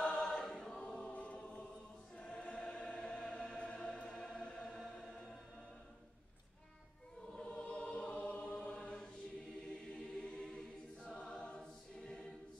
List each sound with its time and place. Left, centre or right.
0.0 s choir: centre
7.3 s choir: left